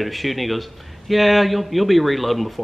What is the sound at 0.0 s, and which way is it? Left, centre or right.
A man's voice, centre.